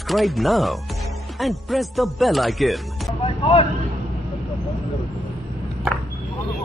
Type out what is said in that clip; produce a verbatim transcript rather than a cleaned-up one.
Subscribe now and press the bell icon.